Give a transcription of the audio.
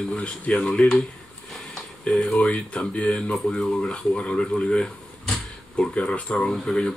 Es Ian O'Leary. Hoy también no ha podido volver a jugar Alberto Olivé porque arrastraba un pequeño